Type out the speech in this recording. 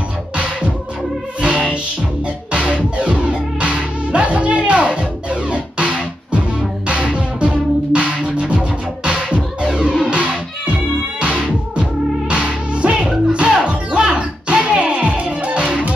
ラスト10秒。3、2、1、チェンジ。